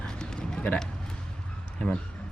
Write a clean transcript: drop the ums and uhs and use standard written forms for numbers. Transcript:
อย่างนี้ก็ได้ ให้มัน